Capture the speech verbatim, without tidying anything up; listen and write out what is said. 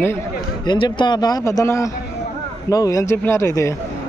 ఏం చెప్తారా పెద్దనా? నువ్వు ఏం చెప్పినారు ఇది?